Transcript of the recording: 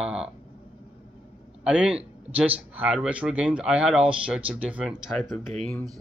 I didn't just had retro games. I had all sorts of different type of games.